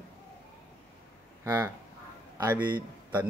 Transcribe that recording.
Ha, IP tĩnh.